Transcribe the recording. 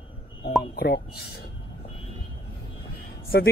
Crocs. So